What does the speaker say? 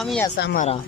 भी ऐसा हमारा।